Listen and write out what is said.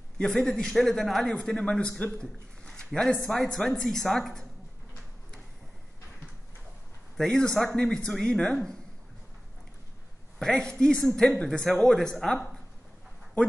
Ihr findet die Stelle dann alle auf den Manuskripten. Johannes 2,20 sagt, der Jesus sagt nämlich zu ihnen: Brecht diesen Tempel des Herodes ab und